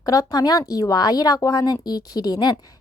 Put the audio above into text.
그렇다면 이 y라고 하는 이 길이는